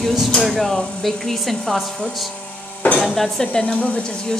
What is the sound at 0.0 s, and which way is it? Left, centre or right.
Speech, centre.